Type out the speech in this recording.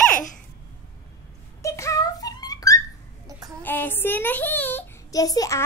दिखाओ फिर मेरे को। ऐसे नहीं, जैसे आप।